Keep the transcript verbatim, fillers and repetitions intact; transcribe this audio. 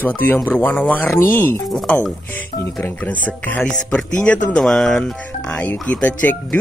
Sesuatu yang berwarna-warni. Wow, ini keren-keren sekali sepertinya teman-teman. Ayo kita cek dulu.